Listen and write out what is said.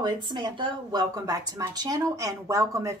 It's Samantha. Welcome back to my channel and welcome if